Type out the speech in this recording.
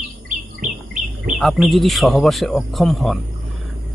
আপনি যদি সহবাসে অক্ষম হন।